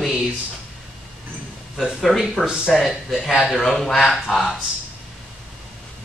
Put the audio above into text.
These, the 30% that had their own laptops.